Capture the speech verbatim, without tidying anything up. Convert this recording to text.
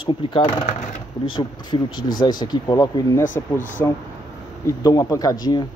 Complicado, por isso eu prefiro utilizar esse aqui. Coloco ele nessa posição e dou uma pancadinha.